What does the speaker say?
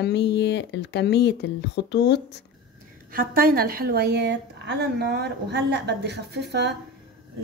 كمية الخطوط. حطينا الحلويات على النار وهلأ بدي خففها.